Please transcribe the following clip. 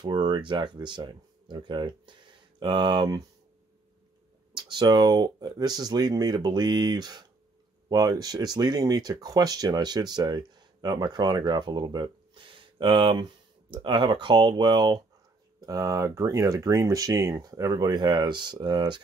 Were exactly the same. Okay. So this is leading me to believe, well, it's leading me to question, I should say, my chronograph a little bit. I have a Caldwell, you know, the green machine everybody has. It's